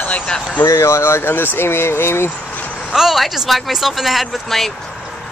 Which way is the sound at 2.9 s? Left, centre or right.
Centre.